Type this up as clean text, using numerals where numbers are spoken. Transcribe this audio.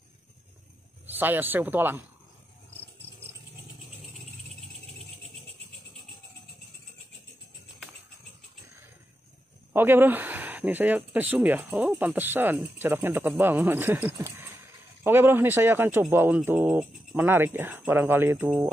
Saya Sewu Petualang. Oke bro, ini saya ke zoom ya. Oh pantesan jaraknya dekat banget. Oke bro, ini saya akan coba untuk menarik ya. Barangkali itu